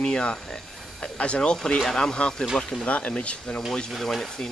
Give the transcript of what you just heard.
Me, as an operator, I'm happier working with that image than I was with the one at 3.